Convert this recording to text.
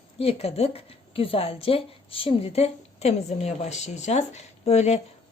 Yıkadık güzelce. Şimdi de temizlemeye başlayacağız. Böyle.